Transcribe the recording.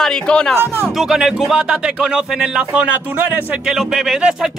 Maricona, tú con el cubata te conocen en la zona. Tú no eres el que los bebe, eres el que